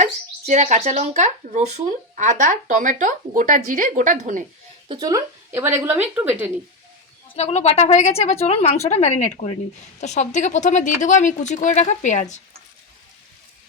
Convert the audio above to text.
চেরা কাঁচা লঙ্কা, রসুন, আদা, টমেটো, গোটা জিরে, গোটা ধনে। তো চলুন এবার এগুলো আমি একটু বেটে নিই। মশলাগুলো বাটা হয়ে গেছে, এবার চলুন মাংসটা ম্যারিনেট করে নিই। তো সব থেকে প্রথমে দিয়ে দেবো আমি কুচি করে রাখা পেঁয়াজ।